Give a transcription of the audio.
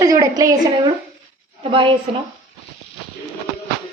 చూడు ఎట్లా చేస్తున్నావు చూడు, ఎంత బాగా చేస్తున్నావు.